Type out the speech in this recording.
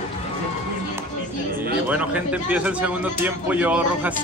Y bueno, gente, empieza el segundo tiempo. Llevado Rojas.